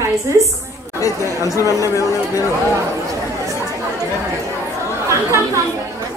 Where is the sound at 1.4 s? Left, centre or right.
Left.